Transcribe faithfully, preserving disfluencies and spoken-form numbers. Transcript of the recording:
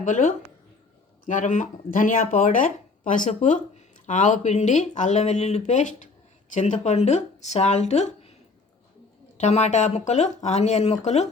గరం ధనియా powder, పసుపు, ఆవు పిండి, అల్లం వెల్లుల్లి పేస్ట్, చింతపండు, సాల్టు, టమాటా ముక్కలు, ఆనియన్ ముక్కలు.